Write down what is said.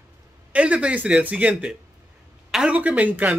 El detalle sería el siguiente. Algo que me encanta.